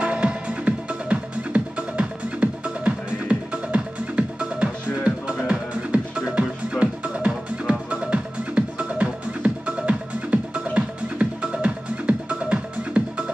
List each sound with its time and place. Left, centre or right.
0.0 s music: right